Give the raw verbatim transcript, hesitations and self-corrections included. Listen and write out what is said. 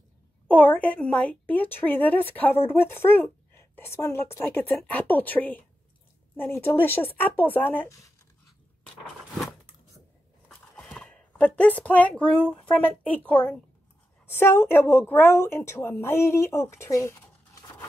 Or it might be a tree that is covered with fruit. This one looks like it's an apple tree. Many delicious apples on it. But this plant grew from an acorn, so it will grow into a mighty oak tree.